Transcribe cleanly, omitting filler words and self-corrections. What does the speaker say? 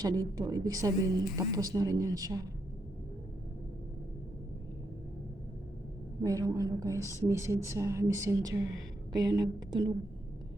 Siya dito. Ibig sabihin, tapos na rin yan siya. Mayroong ano guys, message sa Messenger. Kaya nagtunog.